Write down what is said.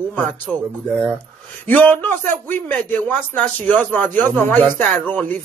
Woman talk. You know say women dey wan snatch your husband, the husband wan use style run leave.